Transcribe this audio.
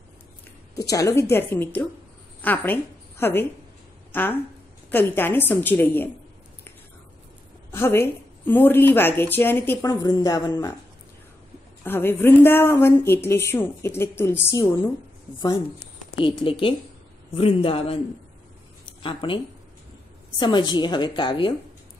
તો ચાલો વિદ્યાર્થી મિત્રો, આપણે હવે આ કવિતાને સમજી લઈએ. હવે મોરલી વાગે છે અને તે પણ વૃંદાવનમાં. હવે વૃંદાવન એટલે શું? એટલે તુલસીઓનું વન, એટલે કે વૃંદાવન. આપણે સમજીએ હવે કાવ્ય.